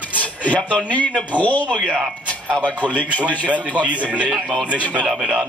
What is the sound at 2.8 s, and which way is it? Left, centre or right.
Speech, right.